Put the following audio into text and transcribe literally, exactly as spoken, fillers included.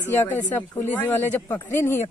या के सब पुलिस वाले जब पकड़े नहीं।